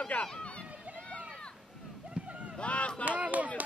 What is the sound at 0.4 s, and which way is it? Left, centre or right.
Speech, left.